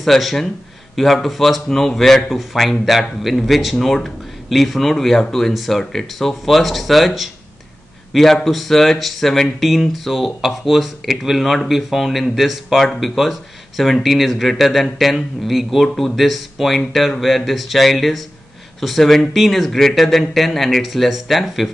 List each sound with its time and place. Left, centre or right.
0.0 s a man's voice: centre